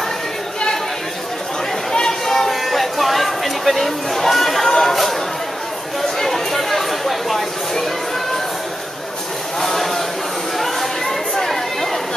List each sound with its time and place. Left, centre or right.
1.9 s chatter: centre
2.6 s chatter: centre
6.1 s chatter: centre
9.6 s a sound: centre
10.6 s chatter: centre